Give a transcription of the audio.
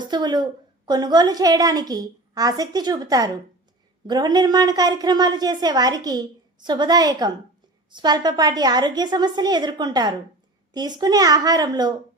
వస్తువులు కొనుగోలు చేయడానికి ఆసక్తి చూపుతారు. గృహ నిర్మాణ కార్యక్రమాలు చేసే వారికి శుభదాయకం. స్వల్పపాటి ఆరోగ్య సమస్యలు ఎదుర్కొంటారు. తీసుకునే ఆహారంలో